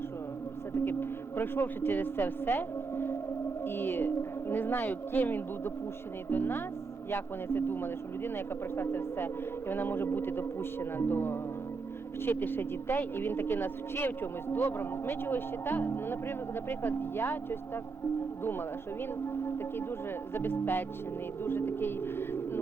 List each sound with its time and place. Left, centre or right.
0.9 s speech: left
20.3 s speech: left